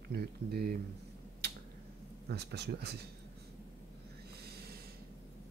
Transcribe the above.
Non, c'est pas celui-là. Ah, si.